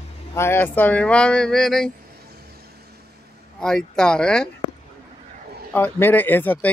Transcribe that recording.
Ahí está mi mami, miren. Ahí está, ¿eh? Ay, miren, esa.